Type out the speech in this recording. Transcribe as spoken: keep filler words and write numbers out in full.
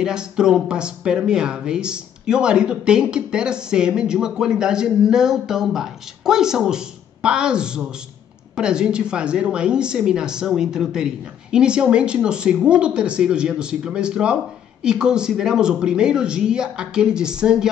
As trompas permeáveis e o marido tem que ter sêmen de uma qualidade não tão baixa. Quais são os passos para a gente fazer uma inseminação intrauterina? Inicialmente, no segundo ou terceiro dia do ciclo menstrual, e consideramos o primeiro dia aquele de sangue.